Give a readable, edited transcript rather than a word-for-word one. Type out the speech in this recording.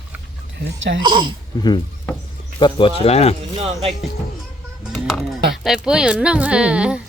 Koj tuav tsis laib na. Pais pub yuav noog.